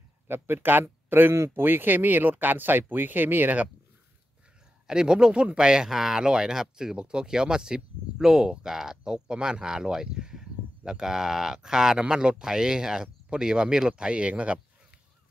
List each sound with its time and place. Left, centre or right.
0.3 s speech: right
4.8 s speech: centre